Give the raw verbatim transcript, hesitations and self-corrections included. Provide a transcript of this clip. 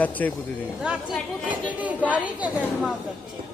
যাচ্ছে প্রতিদিন। যাচ্ছে প্রতিদিনই গাড়িতে গাড়ি মাল যাচ্ছে।